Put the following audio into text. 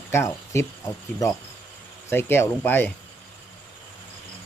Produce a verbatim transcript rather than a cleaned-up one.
เก้า สิบ เอาสิบดอก ใส่แก้วลงไป